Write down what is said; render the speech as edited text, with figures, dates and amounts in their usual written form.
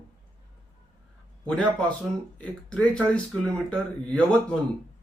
पुण्यापासून एक 43 किलोमीटर यवत म्हणून.